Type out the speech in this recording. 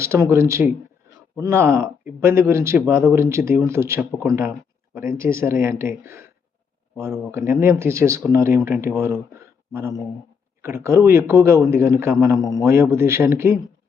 కష్టం గురించి, ఉన్న ఇబ్బంది గురించి, బాధ గురించి దేవునితో చెప్పకుండా వారు ఏం చేశారు అంటే, వారు ఒక నిర్ణయం తీసేసుకున్నారు. ఏమిటంటే, వారు మనము ఇక్కడ కరువు ఎక్కువగా ఉంది కనుక మనము మోయాబు దేశానికి